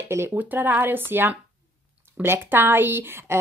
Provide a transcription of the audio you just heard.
E le ultra rare, ossia Black Tie,